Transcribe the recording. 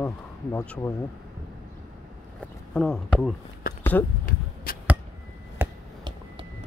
맞춰봐요. 하나, 둘, 셋.